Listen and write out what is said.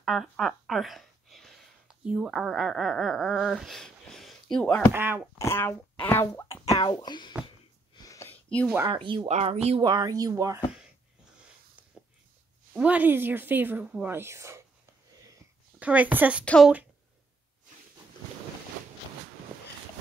R R R. U R R R R R. U R ow ow ow ow. U R U R U R U R. What is your favorite wife? Princess Toad.